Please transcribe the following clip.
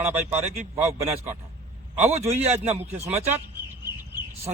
રાણાભાઈ પારેગી, વાવ, બનાસકાંઠા. આવો જોઈએ આજના મુખ્ય સમાચાર.